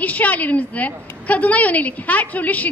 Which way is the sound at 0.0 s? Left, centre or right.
Left.